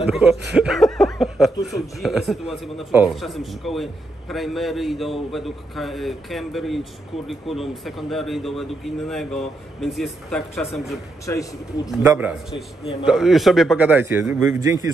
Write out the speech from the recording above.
Tu są dziwne sytuacje, bo na przykład czasem szkoły primary idą według Cambridge curriculum, secondary idą według innego, więc jest tak czasem, że część uczniów Dobra. jest, część nie ma. To już sobie pogadajcie. Dzięki.